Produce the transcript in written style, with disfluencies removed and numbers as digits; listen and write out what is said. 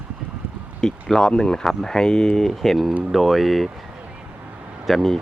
อีกรอบหนึ่งนะครับ ให้เห็นโดย จะมี